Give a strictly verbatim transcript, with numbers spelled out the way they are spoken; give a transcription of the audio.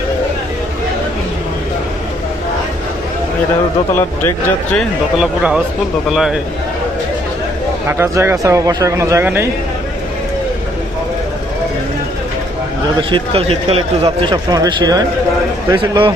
এটা হলো দোতলার ডেক যাত্রী, দোতলা পুরো হাউসফুল। দোতলায় হাঁটার জায়গা ছাড়া বসার কোনো জায়গা নেই। যেহেতু শীতকাল, শীতকাল একটু যাত্রী সবসময় বেশি হয়। তো এই ছিল।